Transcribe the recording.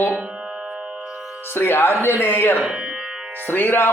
Sri Anjaneyar Srirama.